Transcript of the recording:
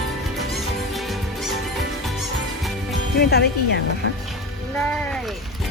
พี่มินตาได้กี่อย่างแล้วคะ ได้